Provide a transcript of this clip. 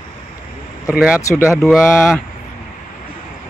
Terlihat sudah dua.